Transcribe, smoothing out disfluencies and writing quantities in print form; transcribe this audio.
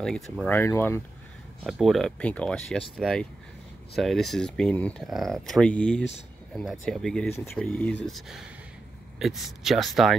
I think it's a maroon one. I bought a pink ice yesterday, so this has been 3 years, and that's how big it is in 3 years. It's just starting.